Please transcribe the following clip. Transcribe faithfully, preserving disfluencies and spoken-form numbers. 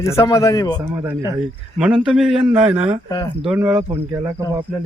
म्हणजे समाधानी बुवा. समाधानी आहे म्हणून तुम्ही यांना आहे ना हा. दोन वेळा फोन केला का बा आपल्याला.